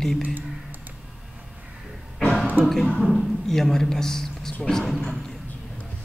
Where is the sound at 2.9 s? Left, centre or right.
Centre.